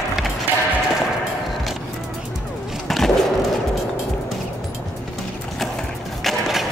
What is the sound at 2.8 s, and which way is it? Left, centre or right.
Skateboard, centre.